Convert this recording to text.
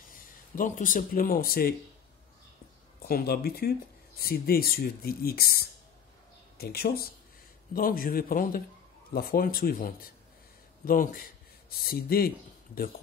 Donc tout simplement, c'est comme d'habitude, c'est d sur dx quelque chose. Donc je vais prendre la forme suivante. Donc c'est d de.